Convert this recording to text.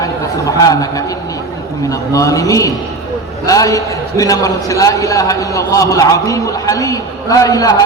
আনতা সুবহানাকা ইন্নী কুনতু মিনাজ জালিমিন। দুই নম্বর হচ্ছে লা ইলাহা ইল্লাল্লাহুল আযীমুল হালিম, লা ইলাহা।